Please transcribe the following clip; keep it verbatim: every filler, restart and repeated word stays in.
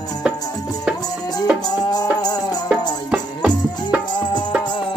आइए मेरी माँ, आइए मेरी माँ।